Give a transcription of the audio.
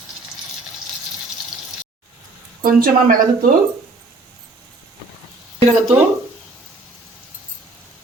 கொஞ்சமாக மிளகுத்தூள், சீரகத்தூள்.